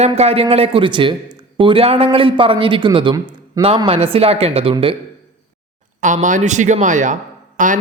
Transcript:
കാര്യങ്ങളെക്കുറിച്ച് പുരാണങ്ങളിൽ പറഞ്ഞിരിക്കുന്നതും നാം മനസ്സിലാക്കേണ്ടതുണ്ട്. അമാനുഷികമായ.